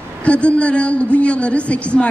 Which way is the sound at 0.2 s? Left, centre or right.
Left.